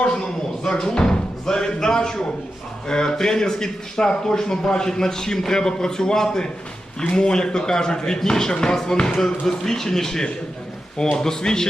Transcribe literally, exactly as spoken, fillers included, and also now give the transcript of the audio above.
Кожному за гру, за віддачу. Е, Тренерський штаб точно бачить, над чим треба працювати. Йому, як то кажуть, видніше, в нас вони досвідченіші. О, досвідчені.